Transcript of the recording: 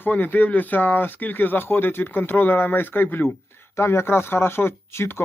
Телефоні дивлюся, скільки заходить від контролера MySky Blue. Там якраз хорошо, чітко.